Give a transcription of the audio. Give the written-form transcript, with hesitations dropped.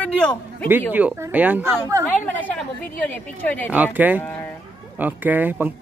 Video. Video. Ayan. Lain man na siya mo video niya, picture din. Okay. Okay. Pang.